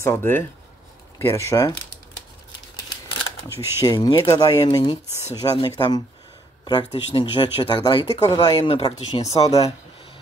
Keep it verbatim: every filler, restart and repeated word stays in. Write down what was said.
Sody. Pierwsze. Oczywiście nie dodajemy nic, żadnych tam praktycznych rzeczy i tak dalej, tylko dodajemy praktycznie sodę.